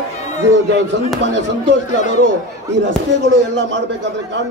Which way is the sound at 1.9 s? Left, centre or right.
Left.